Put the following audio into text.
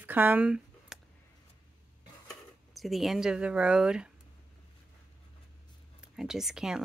Come to the end of the road. I just can't.